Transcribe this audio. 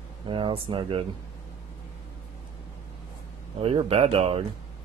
Yeah, that's no good. Oh, you're a bad dog.